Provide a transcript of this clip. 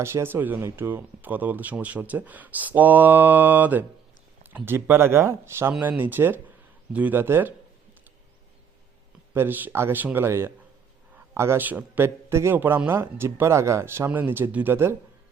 কাশি আছে, ওই জন্য একটু কথা বলতে সমস্যা হচ্ছে। সদ, জিহ্বার আগা সামনের নিচের দুই দাঁতের আগের সঙ্গে লাগাইয়া, আগা পেট থেকে উপর আমরা জিহ্বার আগা সামনের নিচের দুই দাঁতের।